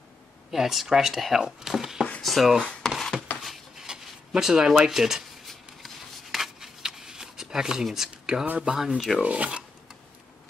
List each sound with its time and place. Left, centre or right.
0.5 s speech: centre
2.8 s a sound: centre
3.4 s a sound: centre
3.8 s speech: centre
6.3 s shuffling cards: centre
8.7 s speech: centre
9.2 s filing: right